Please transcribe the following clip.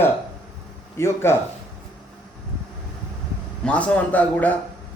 ఈ యొక్క మాసం అంతా కూడా.